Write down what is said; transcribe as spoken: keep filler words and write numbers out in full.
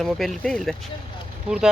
O belli değil de. Burada.